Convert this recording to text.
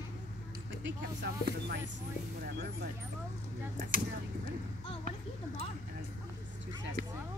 But they kept some for the mice and whatever, but I said, how do you get rid of them? Oh, what if you hit the bottom? And I was too sad to say.